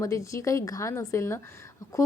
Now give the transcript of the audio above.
जी काही घाण असेल ना, खूप.